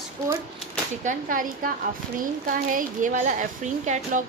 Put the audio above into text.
Coat chikankari का आफरीन का है, ये वाला आफरीन कैटलॉग।